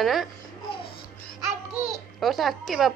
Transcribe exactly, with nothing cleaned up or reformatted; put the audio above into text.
Nak? Sakit. Oh, sakit.